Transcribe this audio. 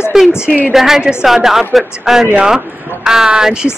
Been to the hairdresser that I booked earlier, and she